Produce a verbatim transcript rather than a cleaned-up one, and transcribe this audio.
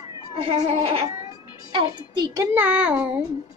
At tiga nine.